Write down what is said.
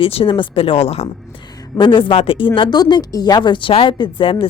Досвідченими спелеологами. Мене звати Інна Дудник і я вивчаю підземний